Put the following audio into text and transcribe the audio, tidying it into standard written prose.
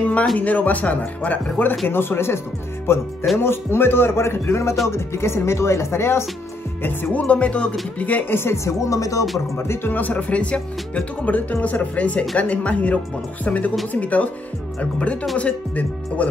Más dinero vas a ganar. Ahora, recuerda que no solo es esto. Bueno, tenemos un método. Recuerda que el primer método que te expliqué es el método de las tareas. El segundo método que te expliqué es el segundo método por compartir tu enlace de referencia. Y al tú compartir tu enlace de referencia y ganes más dinero, bueno, justamente con tus invitados, al compartir tu enlace de, bueno,